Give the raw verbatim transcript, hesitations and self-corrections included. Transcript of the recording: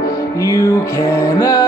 You can.